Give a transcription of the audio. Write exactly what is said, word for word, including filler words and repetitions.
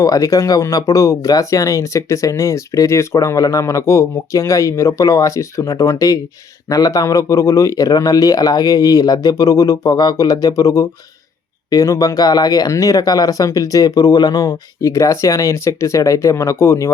అధికంగా ఉన్నప్పుడు గ్రాసియా అనే ఇన్సెక్టిసైడ్ని స్ప్రే చేసుకోవడం వలన మనకు ముఖ్యంగా ఈ మిరపలో ఆశిస్తున్నటువంటి నల్ల తామర పురుగులు, ఎర్ర నల్లి, అలాగే ఈ లద్దె పురుగులు, పొగాకు లద్దె పురుగు, పేనుబంక, అలాగే అన్ని రకాల రసం పీల్చే పురుగులను ఈ గ్రాసియా అనే ఇన్సెక్టిసైడ్ అయితే మనకు నివా.